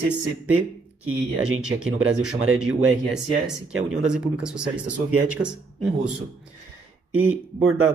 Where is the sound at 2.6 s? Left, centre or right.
Centre.